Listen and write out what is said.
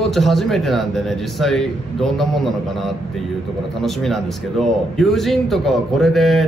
ウォッチ初めてなんでね、実際どんなもんなのかなっていうところ楽しみなんですけど、友人とかはこれで。